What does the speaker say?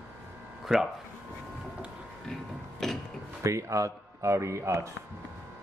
Club. Very early art.